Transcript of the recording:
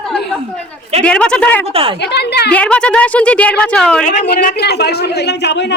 1.5 বছর ধরে, 1.5 বছর ধরে শুনছি, 1.5 বছর। মনে রাখিস তো, বাড়ির সামনে আমি যাবোই না।